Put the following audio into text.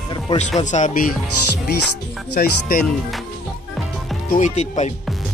Air Force One Savage Beast size 10, 2885.